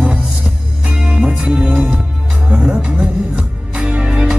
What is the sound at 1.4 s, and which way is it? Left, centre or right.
Music, right.